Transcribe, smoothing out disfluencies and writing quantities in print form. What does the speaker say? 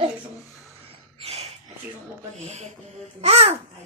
Tsis zoo ua koj niam koj.